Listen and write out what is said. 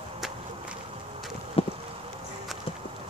(no speech)